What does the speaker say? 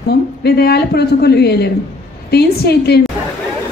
Ve değerli protokol üyelerim, deniz şehitlerimiz.